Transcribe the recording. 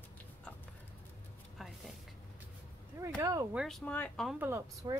up, I think. There we go. Where's my envelopes? Where?